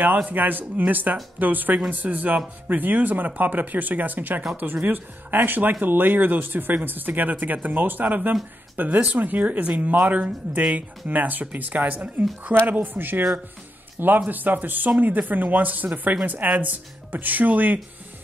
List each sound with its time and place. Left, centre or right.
0.3 s speech: right